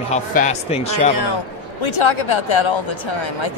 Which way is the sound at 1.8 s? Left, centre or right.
Left.